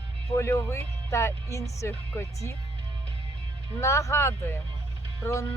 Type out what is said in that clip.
Польових та інших котів нагадуємо про.